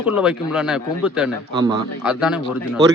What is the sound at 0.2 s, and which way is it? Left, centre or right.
Speech, centre.